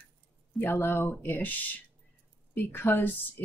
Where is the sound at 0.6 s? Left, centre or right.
Left.